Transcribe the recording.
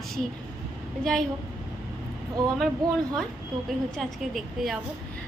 মাসি, যাই হোক, ও আমার বোন হয়, তো ওকে হচ্ছে আজকে দেখতে যাব।